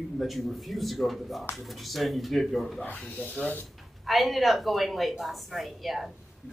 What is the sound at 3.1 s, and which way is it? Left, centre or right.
Speech, centre.